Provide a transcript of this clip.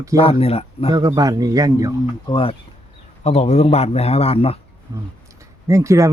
บ้านนี่แหละนะ เกี่ยวกับบ้านนี่อย่างเดียว เพราะว่าเขาบอกไปเบิ่งบ้านไปหาบ้านเนาะ ยังคิดว่า